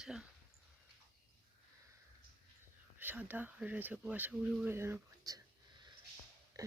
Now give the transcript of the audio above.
সাদা হয়ে রয়েছে, কুয়াশা উড়ে উড়ে যেন পড়ছে।